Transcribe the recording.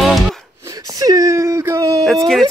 Let's get it.